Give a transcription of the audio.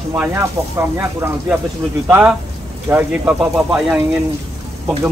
Semuanya Foxtromnya kurang lebih habis 10 juta. Bagi bapak-bapak yang ingin penggemar.